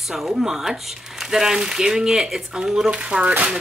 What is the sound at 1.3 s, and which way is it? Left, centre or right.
Speech, centre.